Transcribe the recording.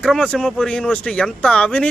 Vikrama Simhapuri university ఎంత అవినీతి.